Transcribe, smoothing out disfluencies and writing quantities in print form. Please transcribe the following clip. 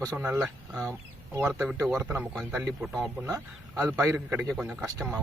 இப்போ சொன்னல, உரத்தை விட்டு உரத்தை நம்ம கொஞ்சம் தள்ளி போட்டோம் அப்படின்னா அது பயிருக்கு கிடைக்க கொஞ்சம் கஷ்டமாகும்.